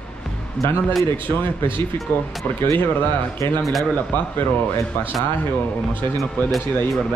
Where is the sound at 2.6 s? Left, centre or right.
Left.